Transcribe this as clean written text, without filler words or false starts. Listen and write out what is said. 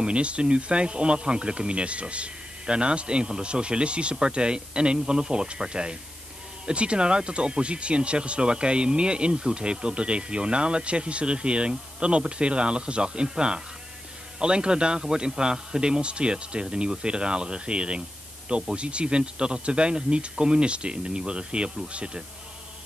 Communisten nu vijf onafhankelijke ministers. Daarnaast een van de Socialistische Partij en een van de Volkspartij. Het ziet er naar uit dat de oppositie in Tsjechoslowakije meer invloed heeft op de regionale Tsjechische regering dan op het federale gezag in Praag. Al enkele dagen wordt in Praag gedemonstreerd tegen de nieuwe federale regering. De oppositie vindt dat er te weinig niet-communisten in de nieuwe regeerploeg zitten.